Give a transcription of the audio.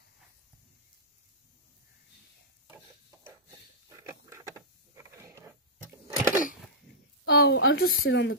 Oh, I'll just sit on the